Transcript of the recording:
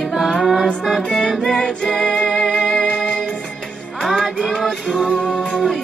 Basta tendre. Adio.